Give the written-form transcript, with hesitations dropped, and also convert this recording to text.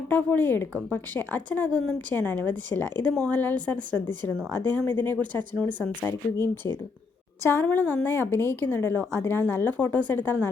Portfolio എടുക്കും. പക്ഷേ അച്ഛൻ അതൊന്നും ചെയ്യാൻ അനുവദിച്ചില്ല. ഇത് മോഹൻലാൽ സാർ ശ്രദ്ധിച്ചിരുന്നു. അദ്ദേഹം ഇതിനെക്കുറിച്ച് അച്ഛനോട് സംസാരിക്കുകയും ചെയ്തു. ചാർമിള നന്നായി അഭിനയിക്കുന്നുണ്ടല്ലോ, അതിനാൽ നല്ല ഫോട്ടോസ് എടുത്താൽ.